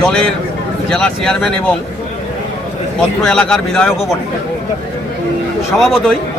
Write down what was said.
দলের জেলা চেয়ারম্যান এবং অত্র এলাকার বিধায়কও বটে। স্বভাবতই।